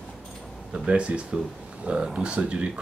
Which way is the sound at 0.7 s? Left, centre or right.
Right.